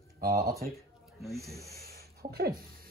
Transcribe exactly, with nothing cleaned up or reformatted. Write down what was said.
Uh, I'll take. No, you take. Okay.